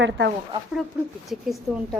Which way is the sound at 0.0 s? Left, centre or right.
Right.